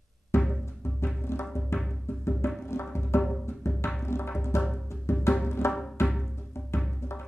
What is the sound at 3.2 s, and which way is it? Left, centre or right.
Music, centre.